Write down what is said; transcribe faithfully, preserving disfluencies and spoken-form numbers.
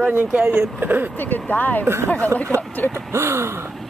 Runyon Canyon. Take a dive in our helicopter.